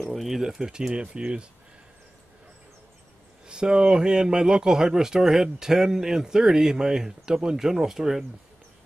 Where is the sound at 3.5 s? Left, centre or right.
Centre.